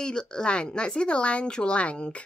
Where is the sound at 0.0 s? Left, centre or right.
Centre.